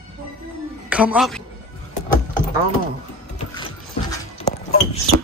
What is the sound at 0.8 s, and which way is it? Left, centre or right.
Speech, centre.